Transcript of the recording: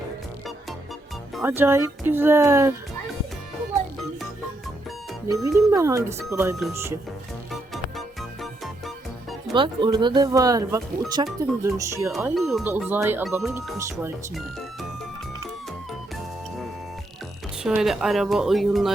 Acayip güzel. Ne bileyim ben hangisi kolay dönüşüyor. Bak orada da var. Bak bu uçak da mı dönüşüyor? Ay orada uzay adama gitmiş var içinde. Şöyle araba oyunları.